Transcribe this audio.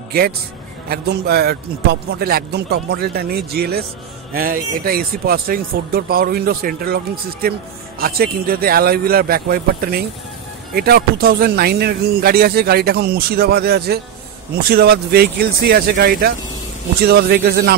Gates একদম top model, একদম top মডেলটা নেই, জিএলএস। এটা AC, power steering, four door power window, central locking system আছে, কিন্তু এতে অ্যালয় হুইল আর ব্যাক ওয়াইপারটা নেই। এটাও 2009-এর গাড়ি আছে। গাড়িটা এখন মুর্শিদাবাদে আছে, মুর্শিদাবাদ ভেহিকেলসই আছে গাড়িটা, মুর্শিদাবাদ ভেহিকেলসের নাম।